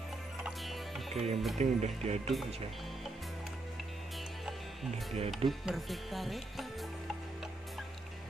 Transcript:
Oke, yang penting udah diaduk aja. Udah diaduk. Perfecta.